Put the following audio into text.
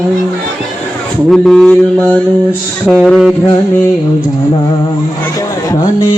ফুলের মানুষ করে ঘ্রাণে উজালা, প্রাণে।